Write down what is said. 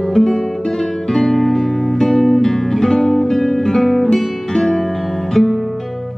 (no speech)